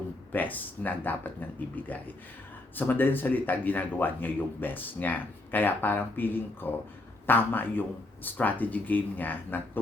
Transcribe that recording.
Best na dapat niyang ibigay. Sa madaling salita, ginagawa niya yung best niya. Kaya parang feeling ko, tama yung strategy game niya na.